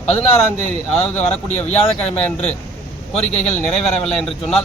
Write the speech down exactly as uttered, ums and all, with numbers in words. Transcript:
பதினாறாம் தேதி, அதாவது வரக்கூடிய வியாழக்கிழமை அன்று கோரிக்கைகள் நிறைவேறவில்லை என்று சொன்னால்.